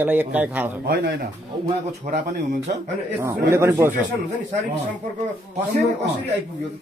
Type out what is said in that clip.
एकाएक थाहा छ। होइन, उहाँको छोरा पनि हुनुहुन्छ। उसले पनि बोल्छ। शारीरिक सम्पर्क कसरी आइपुग्यो?